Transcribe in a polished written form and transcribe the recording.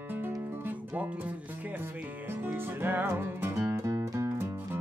We walked into this cafe and we sat down.